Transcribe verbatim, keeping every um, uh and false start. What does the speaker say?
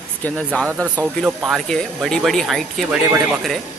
इसके अंदर ज़्यादातर सौ किलो पार के, बड़ी बड़ी हाइट के बड़े बड़े बकरे।